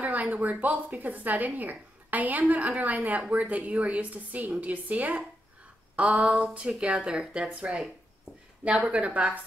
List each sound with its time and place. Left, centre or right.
0.0 s a woman's voice: right